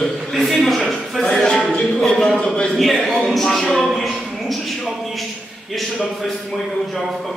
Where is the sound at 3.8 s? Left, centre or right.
Centre.